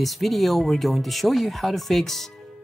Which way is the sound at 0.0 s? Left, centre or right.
Centre.